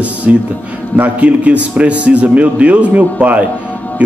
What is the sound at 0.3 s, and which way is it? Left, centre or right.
A man's voice, right.